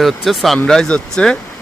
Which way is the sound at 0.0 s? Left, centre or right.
Centre.